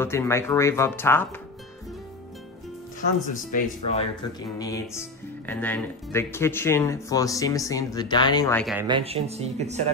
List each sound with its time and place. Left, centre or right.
0.0 s speech: centre
3.3 s speech: left
4.6 s speech: centre
8.8 s speech: centre